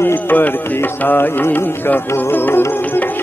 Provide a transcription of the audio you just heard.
परची साई कहो।